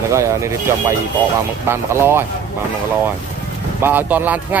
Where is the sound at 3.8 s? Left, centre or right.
Centre.